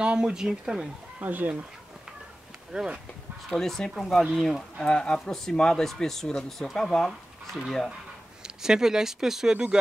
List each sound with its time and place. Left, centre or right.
0.0 s speech: centre
1.2 s speech: right
2.7 s speech: centre
3.4 s speech: centre
4.8 s speech: centre
8.4 s speech: centre